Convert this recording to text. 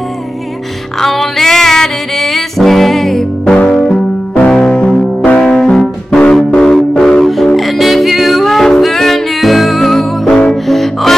I won't let it escape. And if you ever knew.